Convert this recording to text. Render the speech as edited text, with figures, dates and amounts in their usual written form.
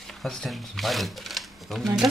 Was ist denn? Sind beide irgendwie.